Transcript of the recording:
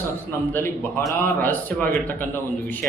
ಸಹಸ್ರನಾಮದಲ್ಲಿ ಬಹಳ ರಹಸ್ಯವಾಗಿರ್ತಕ್ಕಂಥ ಒಂದು ವಿಷಯ.